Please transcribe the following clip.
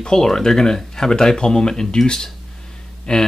Polaroid. They're going to have a dipole moment induced, and